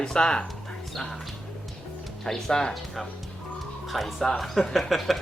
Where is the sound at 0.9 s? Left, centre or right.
Centre.